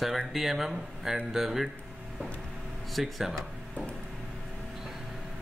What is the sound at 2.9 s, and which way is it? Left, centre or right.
Speech, centre.